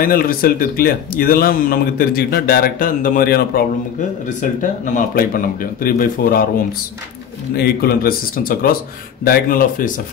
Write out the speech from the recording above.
Final result இருக்கு இல்லையா, இதெல்லாம் நமக்கு தெரிஞ்சுக்கிட்டா டேரெக்டாக இந்த மாதிரியான ப்ராப்ளமுக்கு ரிசல்ட்டை நம்ம அப்ளை பண்ண முடியும். 3/4 R ohms equivalent resistance across diagonal of phase.